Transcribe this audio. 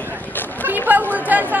People will turn from